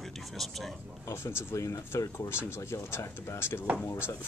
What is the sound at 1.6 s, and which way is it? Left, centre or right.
Speech, left.